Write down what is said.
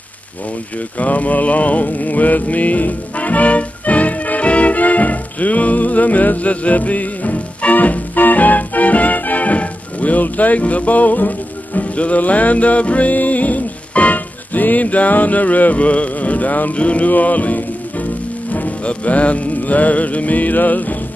Won't you come along with me to the Mississippi? We'll take the boat to the land of dreams, steam down the river, down to New Orleans. The band there to meet us.